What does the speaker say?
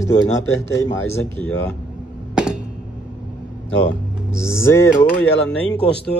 Dois, não apertei mais aqui, ó. Ó, zerou e ela nem encostou.